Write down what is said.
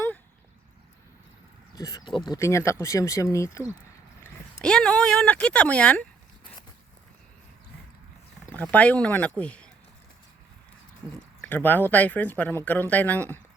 Diyos ko, abutin niya ko siyam-siyam nito. Ayan oh, yun, nakita mo yan? Makapayong naman ako eh. Trabaho tayo, friends, para magkaroon tayo ng